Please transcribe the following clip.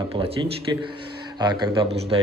Полотенчики, когда блуждающий.